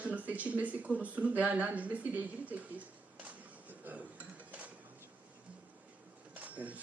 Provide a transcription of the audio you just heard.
Seçilmesi konusunu değerlendirmesiyle ilgili teklif. Evet.